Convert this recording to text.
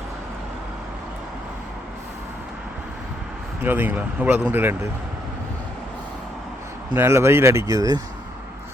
பார்த்தீங்களா எவ்வளோ தூண்டில் ரெண்டு நல்ல வெயில் அடிக்குது.